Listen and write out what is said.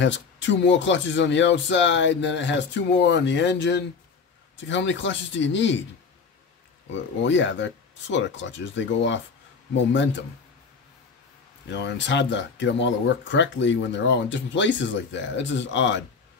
It has two more clutches on the outside, and then it has two more on the engine. It's like, how many clutches do you need? Well, yeah, they're sort of clutches. They go off momentum. You know, and it's hard to get them all to work correctly when they're all in different places like that. That's just odd.